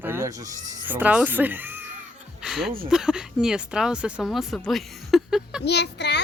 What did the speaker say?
А як же ж Страуси? Все вже? Ні, страуси, само собою. Не.